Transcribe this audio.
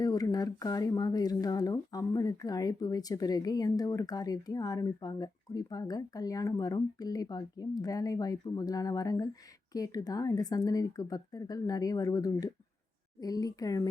ஒரு நற்காரியமாக இருந்தாலும் அம்மனுக்கு அழைப்பு வச்ச பிறகு எந்த ஒரு காரியத்தையும் ஆரம்பிப்பாங்க. குறிப்பாக கல்யாண வரம், பிள்ளை பாக்கியம், வேலை வாய்ப்பு முதலான வரங்கள் கேட்டு தான் இந்த சன்னதிக்கு பக்தர்கள் நிறைய வருவதுண்டு. வெள்ளிக்கிழமை.